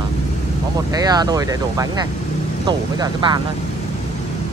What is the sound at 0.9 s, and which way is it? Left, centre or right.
Speech, centre.